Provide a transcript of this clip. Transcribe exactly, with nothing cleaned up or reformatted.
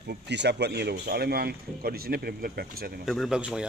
Bisa buat ngilo. Soalnya memang kondisinya benar-benar bagus ya, Mas. Benar-benar bagus, Bang, ya.